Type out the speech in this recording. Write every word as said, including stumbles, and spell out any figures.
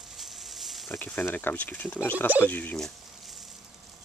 Takie fajne rękawiczki. W czym ty będziesz teraz chodzić w zimie?